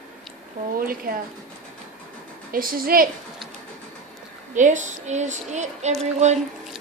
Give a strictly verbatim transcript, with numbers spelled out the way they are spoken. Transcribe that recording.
Holy cow. This is it. This is it, everyone.